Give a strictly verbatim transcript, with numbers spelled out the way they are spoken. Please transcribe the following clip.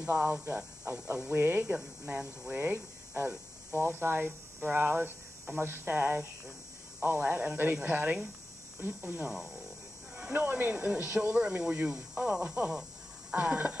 Involved a, a, a wig, a man's wig, a false eyebrows, a mustache, and all that. And Any padding? No. No, I mean, in the shoulder, I mean, were you... Oh. Uh,